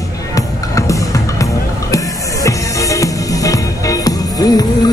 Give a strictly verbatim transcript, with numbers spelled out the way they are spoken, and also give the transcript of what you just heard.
(no speech)